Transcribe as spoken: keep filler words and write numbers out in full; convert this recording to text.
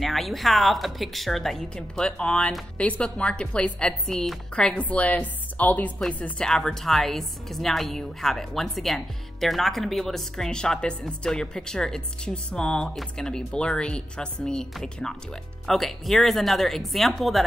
Now you have a picture that you can put on Facebook Marketplace, Etsy, Craigslist, all these places to advertise, because now you have it. Once again, they're not gonna be able to screenshot this and steal your picture. It's too small. It's gonna be blurry. Trust me, they cannot do it. Okay, here is another example that